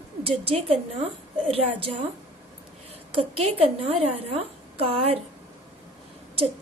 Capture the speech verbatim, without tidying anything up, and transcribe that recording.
जज्जे कन्ना राजा, कक्के कन्ना रारा कार।